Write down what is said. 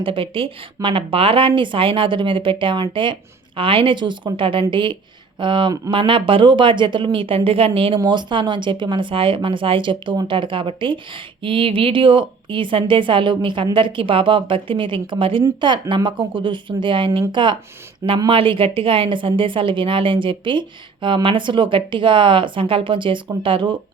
పెట్టి మన భారాన్ని సాయినాథుడి మీద పెట్టామంటే ఆయనే చూసుకుంటాడండి. మన బరువు బాధ్యతలు మీ తండ్రిగా నేను మోస్తాను అని చెప్పి మన సాయి చెప్తూ ఉంటాడు. కాబట్టి ఈ వీడియో, ఈ సందేశాలు మీకు అందరికీ బాబా భక్తి మీద ఇంకా మరింత నమ్మకం కుదురుస్తుంది. ఆయన ఇంకా నమ్మాలి, గట్టిగా ఆయన సందేశాలు వినాలి అని చెప్పి మనసులో గట్టిగా సంకల్పం చేసుకుంటారు.